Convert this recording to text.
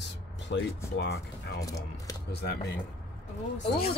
Plate block album. What does that mean? Oh,